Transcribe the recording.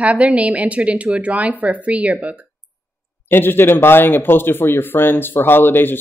Have their name entered into a drawing for a free yearbook. Interested in buying a poster for your friends for holidays or